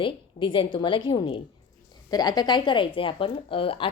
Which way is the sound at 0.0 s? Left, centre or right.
Left.